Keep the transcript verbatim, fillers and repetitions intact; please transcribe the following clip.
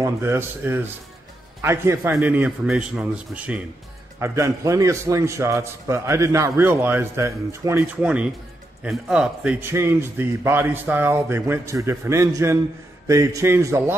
On this is I can't find any information on this machine. I've done plenty of slingshots, but I did not realize that in twenty twenty and up, they changed the body style, they went to a different engine, they've changed a lot.